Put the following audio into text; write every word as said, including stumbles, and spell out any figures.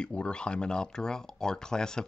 The order Hymenoptera are classified.